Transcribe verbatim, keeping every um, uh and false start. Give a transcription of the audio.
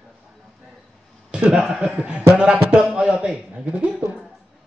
Ben ora pedhot oyote. Nah, gitu-gitu.